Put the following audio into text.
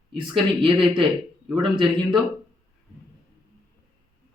ఇసుకని ఏదైతే ఇవ్వడం జరిగిందో.